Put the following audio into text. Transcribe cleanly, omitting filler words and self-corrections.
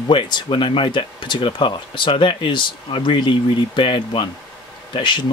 wet when they made that particular part. So that is a really, really bad one. That should not.